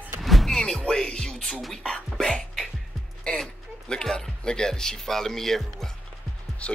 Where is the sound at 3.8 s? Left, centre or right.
Centre.